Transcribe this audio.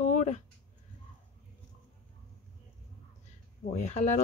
Voy a jalar.